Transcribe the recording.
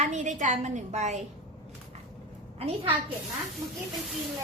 นี่ได้จานมาหนึ่งใบ อันนี้Target นะ เมื่อกี้ไปกิน